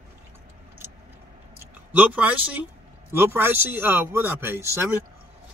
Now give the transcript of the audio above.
Little pricey. Little pricey. What did I pay?